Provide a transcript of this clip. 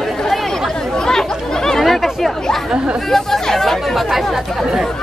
なんかしよう。